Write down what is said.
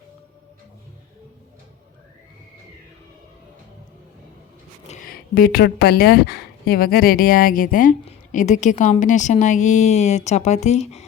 Beetroot ಪಲ್ಯ ಇವಾಗ ರೆಡಿಯಾಗಿದೆ. ಇದಕ್ಕೆ ಕಾಂಬಿನೇಷನ್ ಆಗಿ ಚಪಾತಿ.